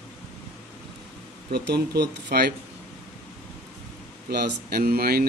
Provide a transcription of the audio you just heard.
প্রথম পদ 5 plus n minus।